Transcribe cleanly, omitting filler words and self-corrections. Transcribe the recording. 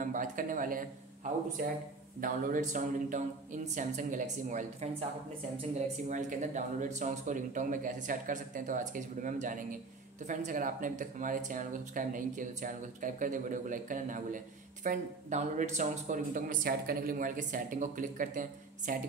हम बात करने वाले हैं how to set downloaded song ringtone in Samsung Galaxy mobile. तो फ्रेंड्स, आप अपने Samsung Galaxy mobile के अंदर डाउनलोडेड सॉन्ग्स को रिंगटोन में कैसे सेट कर सकते हैं, तो आज के इस वीडियो में हम जानेंगे। तो फ्रेंड्स, अगर आपने अभी तक हमारे चैनल को सब्सक्राइब नहीं किया तो चैनल को सब्सक्राइब कर दे, वीडियो को लाइक करना ना भूलें। तो friend, downloaded songs को रिंगटोन में सेट करने के लिए मोबाइल के सेटिंग को क्लिक करते हैं। सेटिंग।